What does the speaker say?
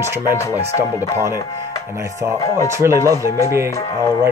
Instrumental, I stumbled upon it and I thought, oh, it's really lovely. Maybe I'll write